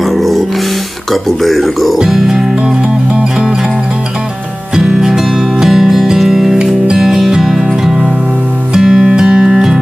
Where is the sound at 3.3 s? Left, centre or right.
Centre.